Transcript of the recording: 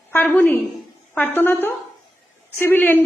পারবো নি? পারতো না তো। সিভিলিয়ান।